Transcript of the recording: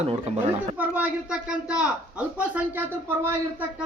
ನೋಡ್ಕೊಂಬರೋಣ. ದಲಿತರ ಪರವಾಗಿರ್ತಕ್ಕಂಥ, ಅಲ್ಪಸಂಖ್ಯಾತರ ಪರವಾಗಿರ್ತಕ್ಕಂಥ.